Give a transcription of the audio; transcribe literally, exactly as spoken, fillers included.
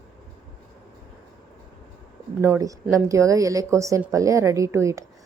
ನೋಡಿ, ನಮ್ಗೆ ಇವಾಗ ಎಲೆಕೋಸಿನ ಪಲ್ಯ ready to eat.